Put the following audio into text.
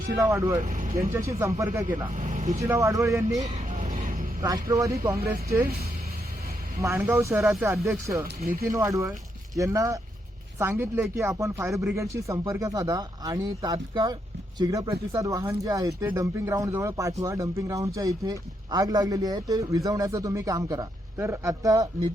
सुशीला वाडवळ यांच्याशी संपर्क केला. सुशीला वाडवळ यांनी राष्ट्रवादी काँग्रेसचे माणगाव शहराचे अध्यक्ष नितीन वाडवळ यांना सांगितले की आपण फायर ब्रिगेडशी संपर्क साधा आणि तात्काळ शीघ्र प्रतिसाद वाहन जे आहे ते डम्पिंग ग्राउंडजवळ पाठवा. डम्पिंग ग्राउंडच्या इथे आग लागलेली आहे, ते विझवण्याचं तुम्ही काम करा. तर आता.